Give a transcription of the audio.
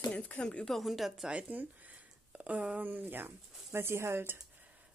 Sind insgesamt über 100 Seiten. Ja, weil sie halt